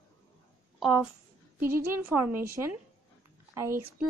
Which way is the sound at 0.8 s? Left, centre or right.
Centre.